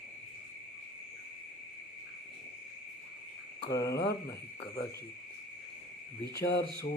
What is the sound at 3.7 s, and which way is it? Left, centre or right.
Owl, centre.